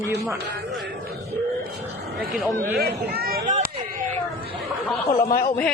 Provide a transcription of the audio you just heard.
ยิ้มอ่ะ อยากกินอมยิ้ม ผลไม้อบแห้ง